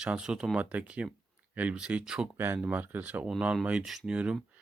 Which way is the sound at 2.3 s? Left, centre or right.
Right.